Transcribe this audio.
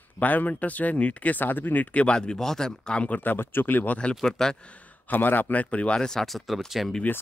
Biomentors जो है NEET के साथ भी नीट के बाद भी बहुत काम करता है, बच्चों के लिए बहुत हेल्प करता है। हमारा अपना एक परिवार है, 60-70 बच्चे MBBS।